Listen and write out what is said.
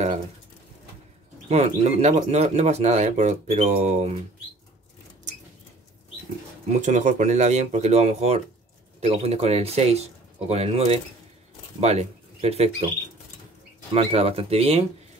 Bueno, no pasa nada, pero mucho mejor ponerla bien, porque luego a lo mejor te confundes con el 6 o con el 9. Vale, perfecto. Me ha entrado bastante bien.